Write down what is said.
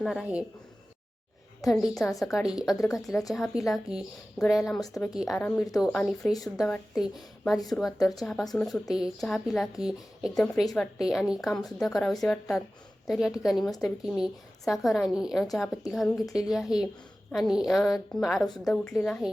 आहे. थंडीचा सकाळी अद्रक घातलेला चहा पिला की गळ्याला मस्तपैकी आराम मिळतो आणि फ्रेशसुद्धा वाटते. माझी सुरुवात तर चहापासूनच होते. चहा पिला की एकदम फ्रेश वाटते आणि कामसुद्धा करावेसे वाटतात. तर या ठिकाणी मस्तपैकी मी साखर आणि चहापत्ती घालून घेतलेली आहे आणि आरवसुद्धा उठलेला आहे.